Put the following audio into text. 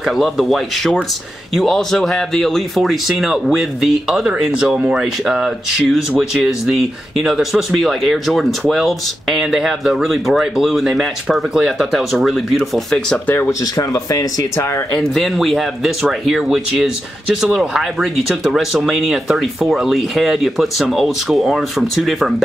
I love the white shorts. You also have the Elite 40 Cena with the other Enzo Amore shoes, which is the, you know, they're supposed to be like Air Jordan 12s, and they have the really bright blue, and they match perfectly. I thought that was a really beautiful fix up there, which is kind of a fantasy attire. And then we have this right here, which is just a little hybrid. You took the WrestleMania 34 Elite head, you put some old school arms from two different